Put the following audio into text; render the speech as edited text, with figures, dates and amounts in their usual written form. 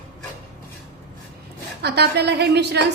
आता आपल्याला हे मिश्रण